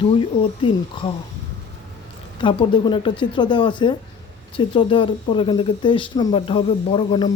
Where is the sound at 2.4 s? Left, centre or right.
Centre.